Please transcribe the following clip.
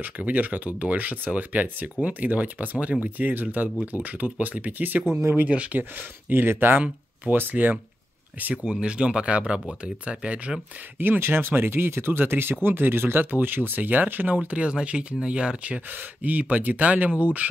Выдержка тут дольше, целых 5 секунд. И давайте посмотрим, где результат будет лучше. Тут после 5-секундной выдержки или там после секундной. Ждем, пока обработается, опять же. И начинаем смотреть. Видите, тут за 3 секунды результат получился ярче на ультре, значительно ярче. И по деталям лучше.